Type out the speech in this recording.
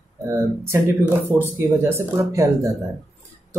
Centrifugal force की वजह से पूरा फैल जाता है। तो।